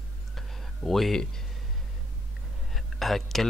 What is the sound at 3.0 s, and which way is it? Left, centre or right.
Speech, centre.